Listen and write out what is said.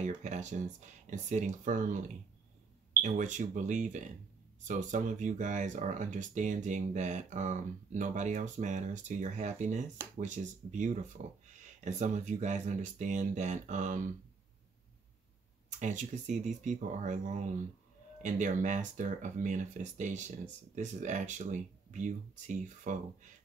Your passions and sitting firmly in what you believe in. So some of you guys are understanding that nobody else matters to your happiness, which is beautiful. And some of you guys understand that, as you can see, these people are alone and they're master of manifestations. This is actually beautiful.